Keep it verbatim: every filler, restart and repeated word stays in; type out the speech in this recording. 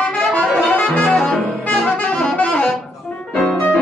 (no speech)